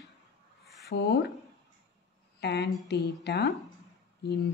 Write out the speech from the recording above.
4 tan theta.